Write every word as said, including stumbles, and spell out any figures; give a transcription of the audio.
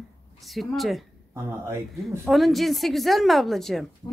Sütçü. Ama ayıp değil mi? Onun cinsi güzel mi ablacığım?